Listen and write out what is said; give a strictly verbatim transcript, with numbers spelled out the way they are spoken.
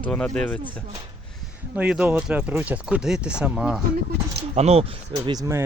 Вона дивиться. Ну, її довго треба приручати. Куди ти сама? Ніхто не хоче. А ну, візьми.